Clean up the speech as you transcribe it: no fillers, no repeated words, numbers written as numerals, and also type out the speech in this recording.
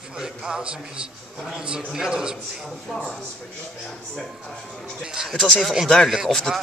Het was even onduidelijk of de